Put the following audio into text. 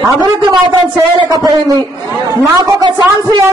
అభివృద్ధి మాత్రం చేయలేకపోయింది. నాకు ఒక ఛాన్స్.